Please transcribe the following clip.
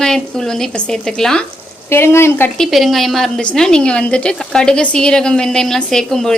பெருங்காயத்தூள் வந்து இப்போ சேர்த்துக்கலாம். பெருங்காயம் கட்டி பெருங்காயமாக இருந்துச்சுன்னா நீங்கள் வந்துட்டு கடுகு, சீரகம், வெந்தயம்லாம் சேர்க்கும்பொழுது.